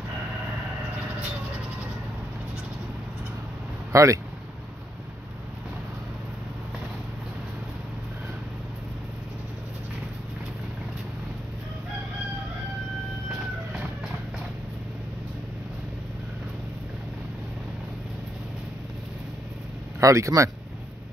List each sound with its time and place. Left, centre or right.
3.9 s speech: right
20.0 s speech: right